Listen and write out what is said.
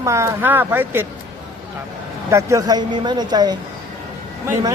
มา5ไฟต์ติด ครับ อยากเจอใครมีไหมในใจ มีไหม?